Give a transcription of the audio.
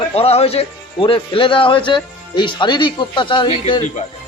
করা হয়েছে, করে ফেলে দেওয়া হয়েছে। এই শারীরিক অত্যাচারীদের।